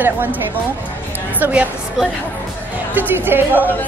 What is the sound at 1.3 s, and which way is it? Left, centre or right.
Speech, right.